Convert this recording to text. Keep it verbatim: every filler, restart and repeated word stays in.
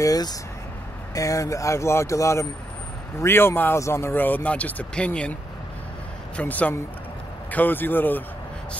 Is, and I've logged a lot of real miles on the road, not just opinion from some cozy little